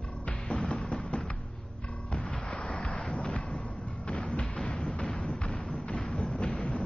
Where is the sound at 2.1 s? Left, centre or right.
Centre.